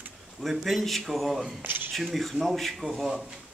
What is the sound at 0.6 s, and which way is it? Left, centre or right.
Speech, centre.